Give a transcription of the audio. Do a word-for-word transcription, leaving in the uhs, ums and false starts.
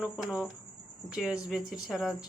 কোনো ড্রেস বেশি ছাড়া।